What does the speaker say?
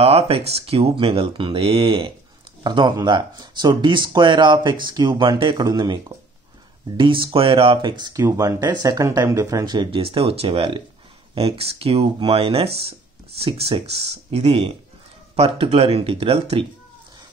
Of X cube మిగులుతుంది. అర్థమవుతుందా? So d square of x cube అంటే ఇక్కడ ఉంది మీకు. D square of x cube అంటే second time differentiate చేస్తే వచ్చే value x cube minus 6x. ఇది పర్టికులర్ ఇంటిగ్రల్ 3.